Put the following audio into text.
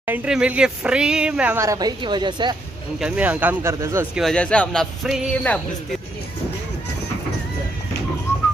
Entry मिल गई free में हमारे भाई की वजह से। उनके अम्मी हम काम करते थे, उसकी वजह से हम ना फ्री में घुसती।